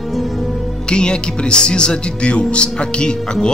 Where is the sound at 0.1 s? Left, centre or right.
Centre.